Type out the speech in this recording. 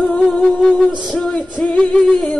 Душу й тіло.